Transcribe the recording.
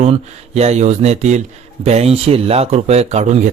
या योजनेतील 82 लाख रुपये काढून घेतले.